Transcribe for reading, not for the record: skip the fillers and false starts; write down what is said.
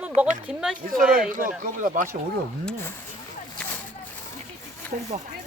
먹어 뒷맛이 좋아요 이거는. 그거보다 맛이 오히려 없네.